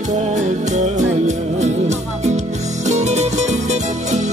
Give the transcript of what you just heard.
Такая.